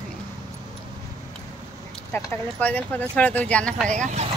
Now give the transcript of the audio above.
तब तक ले पैदल पैदल थोड़ा दूर जाना पड़ेगा।